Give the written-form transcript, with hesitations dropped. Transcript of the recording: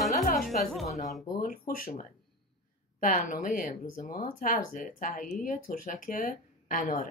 کانال آشپزی با نارگل خوش اومدید. برنامه امروز ما طرز تهیه ترشک اناره.